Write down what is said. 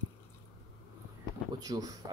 وتشوف.